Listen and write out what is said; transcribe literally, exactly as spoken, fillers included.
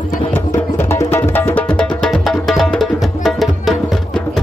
(no speech)